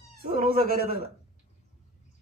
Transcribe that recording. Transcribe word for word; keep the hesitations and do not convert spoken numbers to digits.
Sasa unauza gari hata.